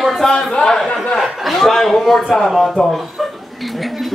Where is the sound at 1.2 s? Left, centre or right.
Centre.